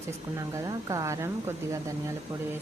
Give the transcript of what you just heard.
చేసుకున్నాం కదా, కారం, కొద్దిగా ధనియాల పొడి.